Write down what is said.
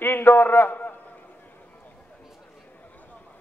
Indoor.